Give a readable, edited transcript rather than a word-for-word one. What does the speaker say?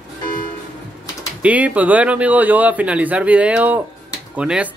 Y pues bueno, amigos, yo voy a finalizar video con esto.